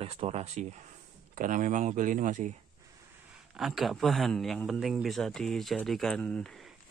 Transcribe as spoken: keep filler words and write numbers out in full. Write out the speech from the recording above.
Restorasi, karena memang mobil ini masih agak bahan, yang penting bisa dijadikan.